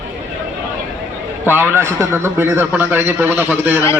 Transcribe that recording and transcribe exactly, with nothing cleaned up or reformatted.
പാപനാശത്ത് നിന്നും ബലിതർപ്പണം കഴിഞ്ഞ് പോകുന്ന ഭക്തജനങ്ങൾ.